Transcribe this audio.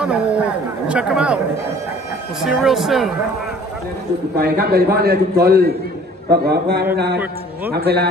And we'll check them out. We'll see you real soon. จุดไปครับโดยเฉพาะเรือชุมชนก็ขอความกรุณาทำเวลา